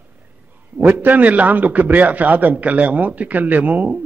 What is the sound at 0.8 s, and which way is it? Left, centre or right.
A man's voice, right.